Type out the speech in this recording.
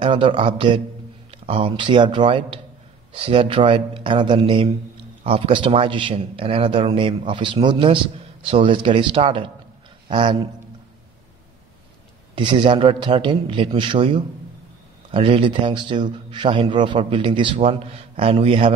Another update, crDroid, another name of customization and another name of smoothness. So let's get it started. And this is Android 13. Let me show you. And really thanks to Shahin Bro for building this one. And we have